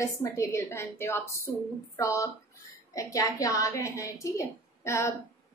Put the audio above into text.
Dress material पहनते हो आप, सूट, फ्रॉक, क्या क्या आ गए हैं, ठीक है।